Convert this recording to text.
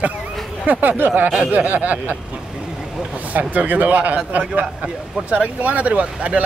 Hancur kita, Pak. Satu lagi, Pak. Coach Saragi kemana tadi, Pak? Ada.